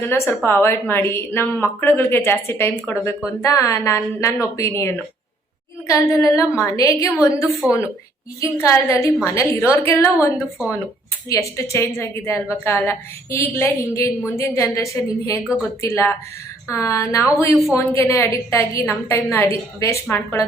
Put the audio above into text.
ಸ್ವಲ್ಪ ಅವಾಯ್ಡ್ ಮಾಡಿ ನಮ್ಮ ಮಕ್ಳುಗಳಿಗೆ ಜಾಸ್ತಿ ಟೈಮ್ ಕೊಡಬೇಕು ಅಂತ ನನ್ನ ಒಪಿನಿಯನ್ನು. ಈಗಿನ ಕಾಲದಲ್ಲೆಲ್ಲ ಮನೆಗೆ ಒಂದು ಫೋನು, ಈಗಿನ ಕಾಲದಲ್ಲಿ ಮನೇಲಿ ಇರೋರಿಗೆಲ್ಲ ಒಂದು ಫೋನು. ಎಷ್ಟು ಚೇಂಜ್ ಆಗಿದೆ ಅಲ್ವಾ ಕಾಲ. ಈಗಲೇ ಹೀಗೆ, ಇನ್ನು ಮುಂದಿನ ಜನ್ರೇಷನ್ ಇನ್ನು ಹೇಗೋ ಗೊತ್ತಿಲ್ಲ. ನಾವು ಈ ಫೋನ್ಗೆ ಅಡಿಕ್ಟ್ ಆಗಿ ನಮ್ಮ ಟೈಮ್ನ ವೇಸ್ಟ್ ಮಾಡ್ಕೊಳ್ಳೋದು.